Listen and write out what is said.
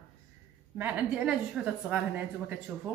مع عندي أنا جوج حوتات صغار هنا نتوما كتشوفوا.